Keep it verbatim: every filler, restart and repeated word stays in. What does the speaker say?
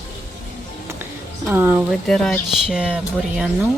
Видирач бур'яну.